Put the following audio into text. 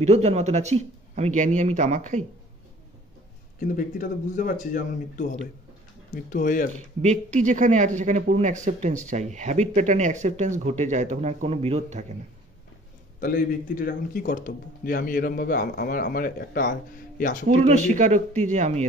বিরোধ জন্মাতো না, ছি আমি জ্ঞানী, আমি তামাক খাই। কিন্তু ব্যক্তিটা তো বুঝতে পারছে যে আমার মৃত্যু হবে, মৃত্যু হয়ে যাবে। ব্যক্তি যেখানে আছে সেখানে পূর্ণ অ্যাকসেপ্টেন্স চাই। হ্যাবিট প্যাটার্নে অ্যাকসেপ্টেন্স ঘটে যায়, তখন আর কোনো বিরোধ থাকে না। তাহলে এই ব্যক্তিটির এখন কি কর্তব্য যে আমি এরমভাবে আমার একটা এই আসক্তি পূর্ণ স্বীকারোক্তি যে আমি।